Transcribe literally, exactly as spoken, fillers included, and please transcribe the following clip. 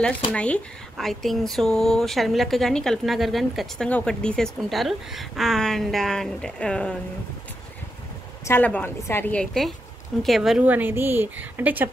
Colours ఉన్నాయి. I think so షర్మిలక్క కానీ కల్పనా గారు కానీ ఖచ్చితంగా ఒకటి తీసేసుకుంటారు. అండ్ అండ్ చాలా బాగుంది శారీ అయితే. ఇంకెవరు అనేది అంటే చెప్.